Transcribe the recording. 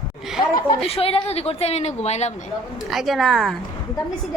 তুই শরীরটা যদি করতে আমি এনে ঘুমাইলাম না। আগে না।